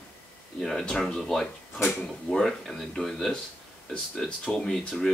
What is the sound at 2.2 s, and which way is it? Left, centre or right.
Speech, centre.